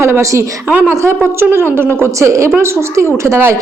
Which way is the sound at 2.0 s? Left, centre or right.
Right.